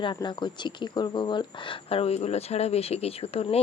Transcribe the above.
রান্না করছি, কী করবো বল? আর ওইগুলো ছাড়া বেশি কিছু তো নেই।